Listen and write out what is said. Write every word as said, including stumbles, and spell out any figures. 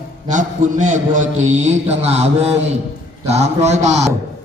นับคุณแม่บัวศรีสง่าวงศ์สามร้อยบาท